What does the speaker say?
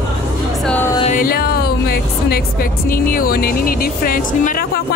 So leo una expect nini, uone nini different? Ni mara yako ya?